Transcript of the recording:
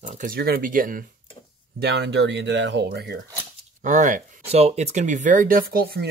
because you're going to be getting down and dirty into that hole right here. All right, so it's going to be very difficult for me